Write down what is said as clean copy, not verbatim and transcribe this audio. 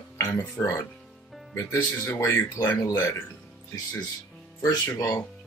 I'm a fraud. But this is the way you climb a ladder. He says, first of all,